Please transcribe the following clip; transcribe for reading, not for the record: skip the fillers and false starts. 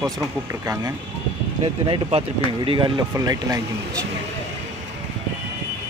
கூப்பிட்ருக்காங்க. நேற்று நைட்டு பார்த்துருப்பீங்க, விடிகாலையில் ஃபுல் லைட்டெல்லாம் எரிஞ்சுருந்துச்சுங்க.